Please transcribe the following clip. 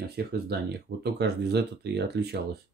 всех изданиях. Вот только HDZ это и отличалось.